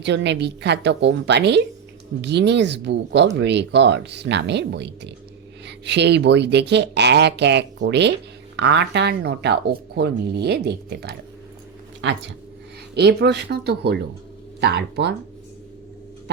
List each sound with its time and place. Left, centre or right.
0.0 s speech: right